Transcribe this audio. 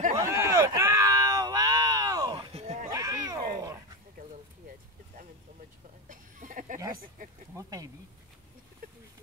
Whoa! No! Whoa! Whoa! Like a little kid. It's having so much fun. Yes, come on, baby.